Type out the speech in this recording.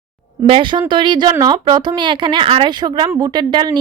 বেসন তৈরির জন্য প্রথমে এখানে 250 গ্রাম বুটের ডাল।